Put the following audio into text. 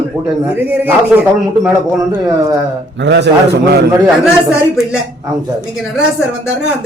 போட்டாங்க. இருங்க, இருங்க, நாசோட தமிழ் மட்டும் மேலே போகணும்னு நடராஜ ஐயா சொன்னாரு. முன்னாடி நடராஜ் சார் இப்ப இல்ல. ஆமாங்க சார். நீங்க நடராஜ் சார் வந்தாருன்னா அந்த